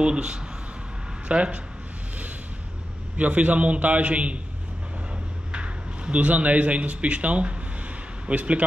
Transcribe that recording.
Todos, certo? Já fiz a montagem dos anéis aí nos pistão. Vou explicar.